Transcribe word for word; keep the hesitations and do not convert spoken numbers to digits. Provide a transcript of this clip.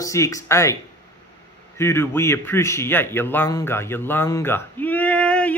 Six, eight. Who do we appreciate? Yalunga, Yalunga. Yeah.